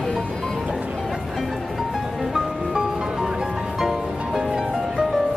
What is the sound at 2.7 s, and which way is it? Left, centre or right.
Music, right.